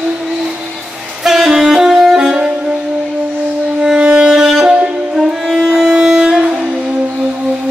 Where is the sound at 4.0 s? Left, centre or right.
Centre.